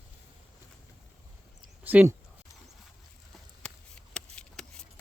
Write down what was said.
Sin.